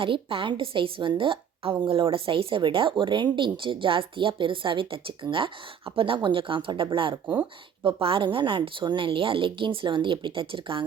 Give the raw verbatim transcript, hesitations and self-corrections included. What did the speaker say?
மாதிரி pant size வந்து அவங்களோட சைஸை விட ஒரு ரெண்டு இன்ச்சு ஜாஸ்தியாக பெருசாகவே தச்சுக்குங்க. அப்போ தான் கொஞ்சம் கம்ஃபர்டபுளாக இருக்கும். இப்போ பாருங்கள், நான் சொன்னேன் இல்லையா, லெக்கின்ஸில் வந்து எப்படி தச்சுருக்காங்க.